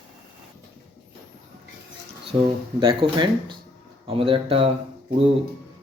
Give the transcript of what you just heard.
so দেখো friends, আমাদের একটা পুরো